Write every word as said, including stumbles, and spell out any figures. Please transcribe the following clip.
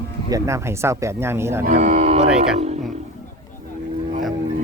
เวียดนามให้เศร้าแปดอย่างนี้แล้วนะครับบ่ได้กันอืม ครับ